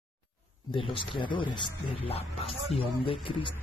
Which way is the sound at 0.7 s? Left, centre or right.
Centre.